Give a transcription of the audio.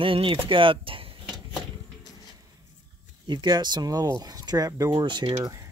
Then you've got some little trap doors here.